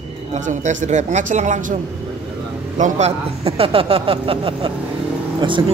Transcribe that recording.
Langsung test drive, ngaceleng langsung. Lompat. Langsung.